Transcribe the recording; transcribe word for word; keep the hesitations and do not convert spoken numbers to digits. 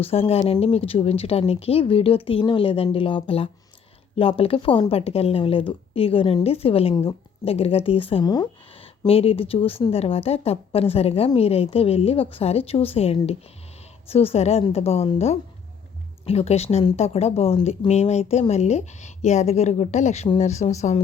చూసాం కానండి, మీకు చూపించడానికి వీడియో తీయనివ్వలేదండి. లోపల లోపలికి ఫోన్ పట్టుకెళ్ళనివ్వలేదు. ఇగోనండి శివలింగం దగ్గరగా తీసాము. మీరు ఇది చూసిన తర్వాత తప్పనిసరిగా మీరైతే వెళ్ళి ఒకసారి చూసేయండి. చూసారా ఎంత బాగుందో, లొకేషన్ అంతా కూడా బాగుంది. మేమైతే మళ్ళీ యాదగిరిగుట్ట లక్ష్మీనరసింహస్వామి.